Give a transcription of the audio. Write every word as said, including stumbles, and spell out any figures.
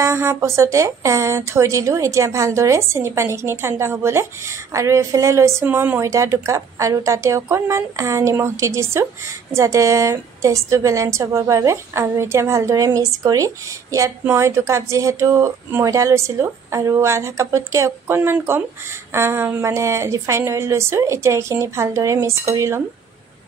অহাৰ পাছতে থৈ দিলোঁ। এতিয়া ভালদৰে চেনি পানীখিনি ঠাণ্ডা হ'বলৈ। আৰু এইফালে লৈছোঁ মই ময়দা দুকাপ আৰু তাতে অকণমান নিমখ দি দিছোঁ, যাতে টেষ্টটো বেলেঞ্চ হ'বৰ বাবে। আৰু এতিয়া ভালদৰে মিক্স কৰি ইয়াত মই দুকাপ যিহেতু ময়দা লৈছিলোঁ আৰু আধা কাপতকৈ অকণমান কম মানে ৰিফাইন অইল লৈছোঁ। এতিয়া এইখিনি ভালদৰে মিক্স কৰি ল'ম।